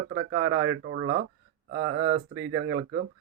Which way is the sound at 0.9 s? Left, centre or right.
Right.